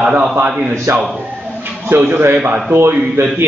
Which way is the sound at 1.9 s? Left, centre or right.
Right.